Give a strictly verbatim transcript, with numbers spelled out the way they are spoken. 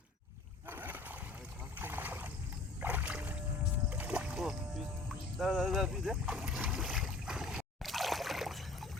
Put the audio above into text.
ও, দাঁড়া দাঁড়া দাঁড়া, তুই দে।